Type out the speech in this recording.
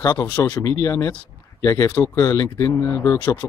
Gaat over social media net. Jij geeft ook LinkedIn workshops.